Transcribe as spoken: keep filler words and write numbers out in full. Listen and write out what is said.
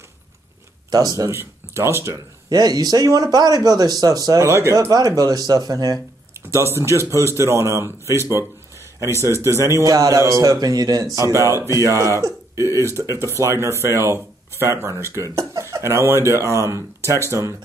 Dustin. Dustin. Yeah, you say you want a bodybuilder stuff, so I like it. Put bodybuilder stuff in here. Dustin just posted on um, Facebook, and he says, "Does anyone know God, I was hoping you didn't see that. about the uh, is the, if the Flagner Fail fat burner's good?" And I wanted to um, text him.